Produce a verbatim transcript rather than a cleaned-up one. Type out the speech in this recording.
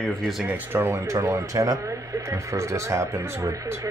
Of using external internal antenna. And first this happens with